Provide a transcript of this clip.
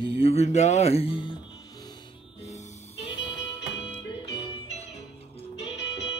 You can die.